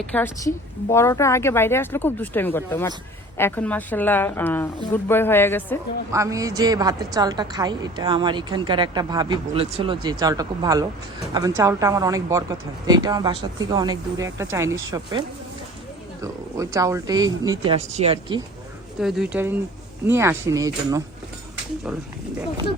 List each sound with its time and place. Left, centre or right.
0.1 s a woman's voice: centre
6.1 s a woman's voice: centre
16.2 s a woman's voice: centre
18.9 s a woman's voice: centre